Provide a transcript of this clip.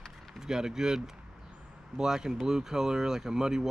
We've got a good black and blue color, like a muddy